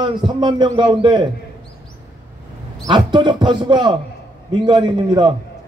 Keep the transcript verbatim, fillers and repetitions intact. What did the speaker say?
삼만 명 가운데 압도적 다수가 민간인입니다.